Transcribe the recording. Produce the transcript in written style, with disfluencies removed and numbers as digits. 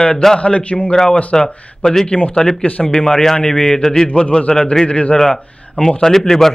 دا خلک چې مونږ راوسته، په دې کې مختلف قسم بیماریانې وي، د دې دوه دوه ځله، درې درې ځله مختلف.